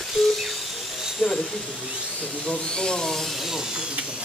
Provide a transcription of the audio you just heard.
因為你之前上面嗰個名我唔識點讀。